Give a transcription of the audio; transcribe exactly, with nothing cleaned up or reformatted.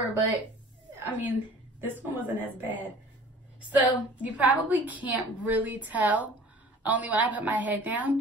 But I mean, this one wasn't as bad. So you probably can't really tell, only when I put my head down.